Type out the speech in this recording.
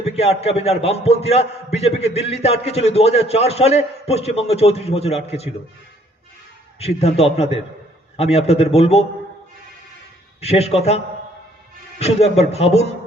বিজেপিকে আটকাবেন। আর বামপন্থীরা বিজেপিকে দিল্লিতে আটকেছিল 2004 সালে, পশ্চিমবঙ্গ 34 বছর আটকে ছিল। সিদ্ধান্ত আপনাদের। আমি আপনাদের বলবো, শেষ কথা, শুধু একবার ভাবুন।